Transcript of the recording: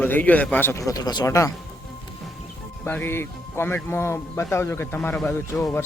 થઈ ગયો છે પાછો થોડો થોડો સોટા. બાકી કોમેન્ટમાં બતાવજો કે તમારા બાજુ ચેવો.